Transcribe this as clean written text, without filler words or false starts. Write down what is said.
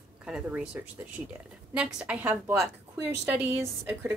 Kind of the research that she did. Next, I have Black Queer Studies, A Critical